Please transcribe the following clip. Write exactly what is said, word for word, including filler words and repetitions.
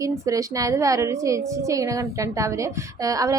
Inspiration ആയത് വേറൊരു ചേച്ചി ചെയ്യണ കണ്ടിട്ടാണ് അവർ അവർ.